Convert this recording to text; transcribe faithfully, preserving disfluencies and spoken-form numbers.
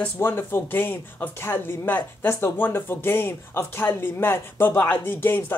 This wonderful game of Kalimat. That's the wonderful game of Kalimat. Baba Ali Games.